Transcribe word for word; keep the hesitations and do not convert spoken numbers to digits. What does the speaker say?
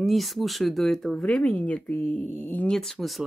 Не слушаю до этого времени, нет, и, и нет смысла.